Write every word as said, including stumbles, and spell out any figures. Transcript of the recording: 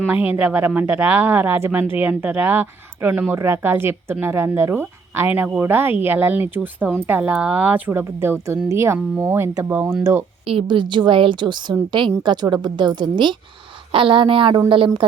మహేంద్రవరం అంటారా, రాజమండ్రి అంటారా, రెండు మూడు రకాలు చెప్తున్నారు అందరూ. అయినా కూడా ఈ అలల్ని చూస్తూ ఉంటే అలా చూడబుద్ధి అవుతుంది. అమ్మో ఎంత బాగుందో. ఈ బ్రిడ్జ్ వయలు చూస్తుంటే ఇంకా చూడబుద్ధి అవుతుంది. అలానే ఆడ ఉండలేం.